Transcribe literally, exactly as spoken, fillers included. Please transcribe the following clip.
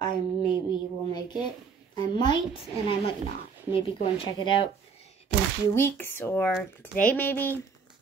I maybe will make it. I might, and I might not. Maybe go and check it out in a few weeks or today maybe.